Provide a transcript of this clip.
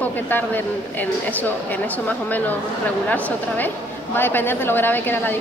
Que tarde en eso más o menos regularse otra vez va a depender de lo grave que era la